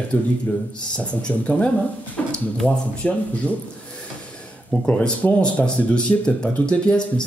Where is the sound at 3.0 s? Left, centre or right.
Centre.